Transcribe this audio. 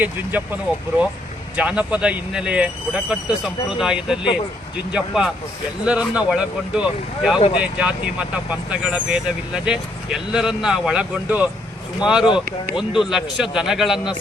ಜುಂಜಪ್ಪನು ಒಬ್ಬರು. ಜಾನಪದ ಹಿನ್ನೆಲೆ ಬುಡಕಟ್ಟು ಸಂಪ್ರದಾಯದಲ್ಲಿ ಜುಂಜಪ್ಪ ಎಲ್ಲರನ್ನ ಒಳಗೊಂಡು, ಯಾವುದೇ ಜಾತಿ ಮತ ಪಂಥಗಳ ಭೇದವಿಲ್ಲದೆ ಎಲ್ಲರನ್ನ ಒಳಗೊಂಡು ಸುಮಾರು 1 ಲಕ್ಷ ದನಗಳನ್ನು.